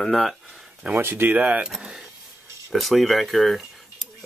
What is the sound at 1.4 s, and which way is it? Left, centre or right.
Speech, right.